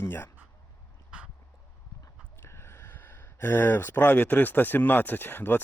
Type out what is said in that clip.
В справі 317.